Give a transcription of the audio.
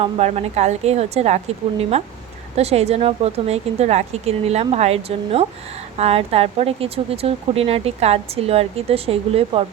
সোমবার মানে কালকেই হচ্ছে রাখি পূর্ণিমা, তো সেই জন্য প্রথমেই কিন্তু রাখি কিনে নিলাম ভাইয়ের জন্য। আর তারপরে কিছু কিছু খুঁটিনাটি কাজ ছিল আর কি, তো সেইগুলোই।